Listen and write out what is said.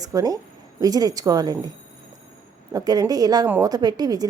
వేసుకొని విజిల్ ఇచ్చుకోవాలండి. ఓకేనండి, ఇలాగ మూత పెట్టి విజిల్.